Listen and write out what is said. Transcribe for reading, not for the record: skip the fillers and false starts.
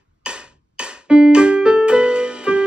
(no speech)